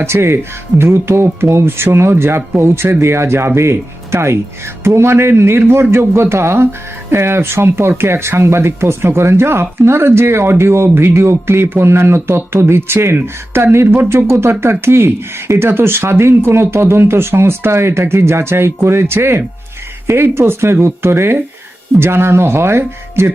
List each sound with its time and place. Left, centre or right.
0.0 s a man's voice: right